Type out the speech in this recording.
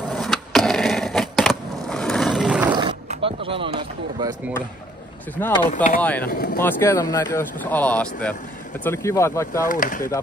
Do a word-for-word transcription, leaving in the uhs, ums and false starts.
Pakko sanoa näistä turbeista muuten. Siis nää on ollut täällä aina. Mä oon skeitannut näitä joskus ala-asteella. Et se oli kiva, että vaikka tää uusittiin tää.